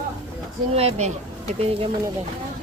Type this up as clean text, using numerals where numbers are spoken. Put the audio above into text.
19. Pipili ka muna doon.